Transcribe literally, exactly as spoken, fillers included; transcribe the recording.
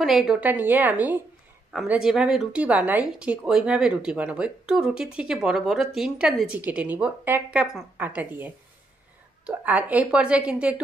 এই ডোটা নিয়ে আমি আমরা যেভাবে রুটি বানাই ঠিক ওইভাবে রুটি বানাবো। একটু রুটি থেকে বড় বড় তিনটা লুচি কেটে নিব এক কাপ আটা দিয়ে। তো আর এই পর্যায়ে কিন্তু একটু।